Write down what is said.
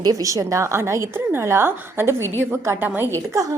விஷயம் தான். ஆனா இத்தனை நாளா அந்த வீடியோவை காட்டாம எதுக்காக